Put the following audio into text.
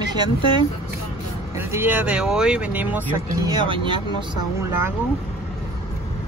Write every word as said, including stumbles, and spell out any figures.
Mi gente, el día de hoy venimos aquí a bañarnos a un lago.